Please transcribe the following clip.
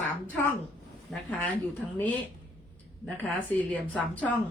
3ช่องนะคะ อยู่ทางนี้ นะคะ สี่เหลี่ยม3ช่อง